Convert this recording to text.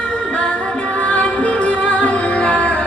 บาดาลวิมานลา